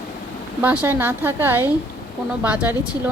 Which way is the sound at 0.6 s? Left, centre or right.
Centre.